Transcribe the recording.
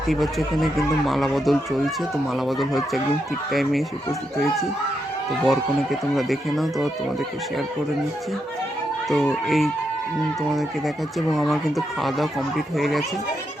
দেখতেই পাচ্ছ এখানে কিন্তু মালা বদল চলছে। তো মালা বদল হচ্ছে, একদম ঠিক টাইমে এসে উপস্থিত হয়েছি। তো বরকনেকে তোমরা দেখে নাও, তো তোমাদেরকে শেয়ার করে নিচ্ছি। তো এই তোমাদেরকে দেখাচ্ছি এবং আমার কিন্তু খাওয়া দাওয়া কমপ্লিট হয়ে গেছে।